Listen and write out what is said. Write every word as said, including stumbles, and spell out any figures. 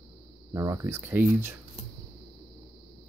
Naraku's Cage.